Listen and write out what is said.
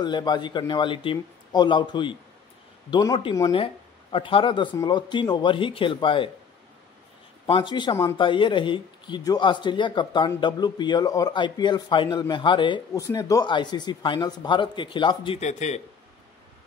बल्लेबाजी करने वाली team all out हुई। दोनों टीमों ने 18.3 ओवर ही खेल पाए। पांचवी समानता ये रही कि जो ऑस्ट्रेलिया कप्तान WPL और IPL final में हारे, उसने दो ICC finals Bharat के खिलाफ जीते थे।